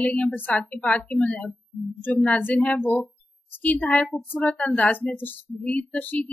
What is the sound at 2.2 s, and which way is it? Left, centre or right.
A woman's voice, left.